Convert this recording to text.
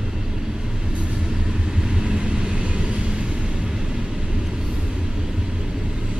(no speech)